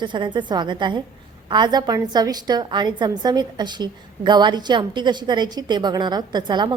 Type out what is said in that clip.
सगळ्यांचं स्वागत आहे. आज आपण चविष्ट आणि चमचमीत अशी गवारीची आमटी कशी करायची ते बघणार आहोत. तर चला मग.